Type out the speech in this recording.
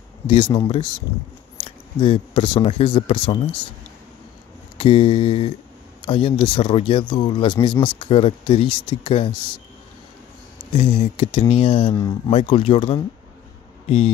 10 nombres de personajes, de personas que hayan desarrollado las mismas características que tenían Michael Jordan y